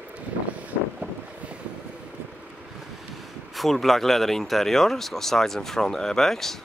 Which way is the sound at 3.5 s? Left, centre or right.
Centre.